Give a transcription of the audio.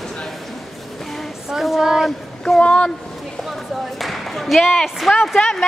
Yes, go on, go on. Yes, well done,